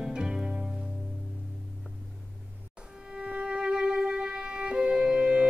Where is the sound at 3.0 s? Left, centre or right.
Right.